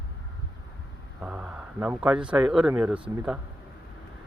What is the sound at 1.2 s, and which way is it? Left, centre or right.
Speech, centre.